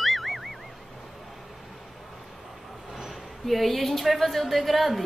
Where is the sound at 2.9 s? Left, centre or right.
Centre.